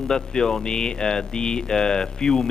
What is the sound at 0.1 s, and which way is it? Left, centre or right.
Speech, centre.